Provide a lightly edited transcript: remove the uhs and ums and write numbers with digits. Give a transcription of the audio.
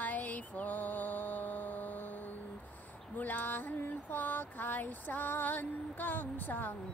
风，木兰花开山岗上。